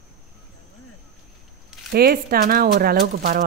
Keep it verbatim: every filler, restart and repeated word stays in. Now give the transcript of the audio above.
Taste ஆனால் ஓரளவுக்கு பரவாயில்ல.